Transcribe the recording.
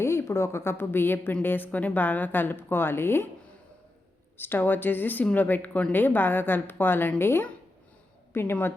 ఇప్పుడు ఒక కప్పు బియ్యం పిండి వేసుకొని బాగా కలుపుకోవాలి. స్టవ్ వచ్చేసి సిమ్లో పెట్టుకోండి, బాగా కలుపుకోవాలండి. పిండి మొత్తం.